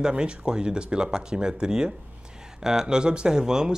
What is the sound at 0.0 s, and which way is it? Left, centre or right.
Speech, centre.